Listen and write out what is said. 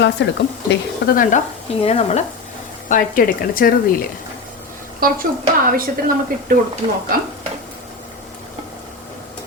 Glass എടുക്കും. ദേ അത് കണ്ടോ, ഇങ്ങനെ നമ്മൾ വഴറ്റിയെടുക്കണം ചെറുതീയിൽ. കുറച്ച് ഉപ്പ് ആവശ്യത്തിന് നമുക്ക് ഇട്ട് കൊടുത്ത് നോക്കാം.